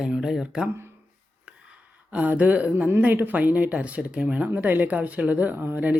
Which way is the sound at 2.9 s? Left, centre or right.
Right.